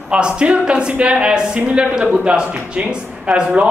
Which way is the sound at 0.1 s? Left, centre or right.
Right.